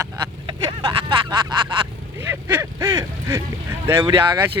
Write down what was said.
네, 우리 아가씨.